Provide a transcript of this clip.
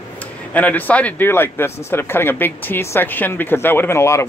And I decided to do like this instead of cutting a big T section because that would have been a lot of